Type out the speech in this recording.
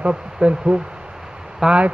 ก็เป็นทุกข์ ตาย